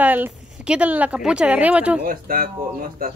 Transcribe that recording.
Quítale la capucha de arriba, Chu. No está.